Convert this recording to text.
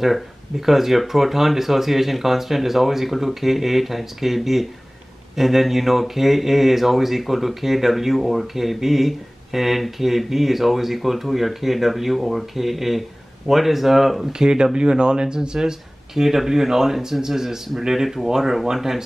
Because your proton dissociation constant is always equal to Ka times Kb. And then you know Ka is always equal to Kw over Kb, and Kb is always equal to your Kw over Ka. What is Kw in all instances? Kw in all instances is related to water. 1 times